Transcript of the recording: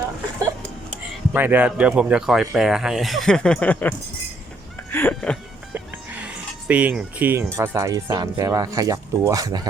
ไม่เดี๋ยวผมจะคอยแปลให้ ติงคิงภาษาอีสานแปลว่าขยับตัวนะครับ